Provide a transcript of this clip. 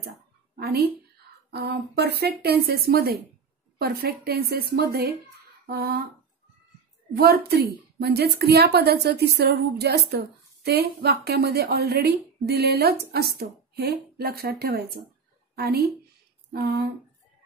आणि perfect टेन्सेसमध्ये verb three म्हणजेच क्रियापदाचं तिसरं रूप जे असतं ते वाक्यामध्ये ऑलरेडी दिलेलंच असतं, हे लक्षात ठेवायचं. आणि